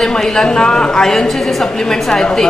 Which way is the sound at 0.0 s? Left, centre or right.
Centre.